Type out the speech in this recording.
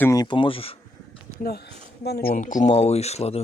Ти мені поможеш? Да. Баночку. Вон кума вийшла.